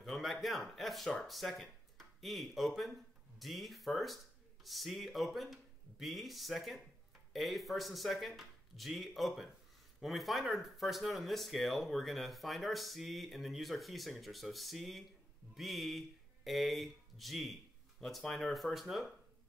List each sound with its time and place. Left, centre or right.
0.0 s speech: centre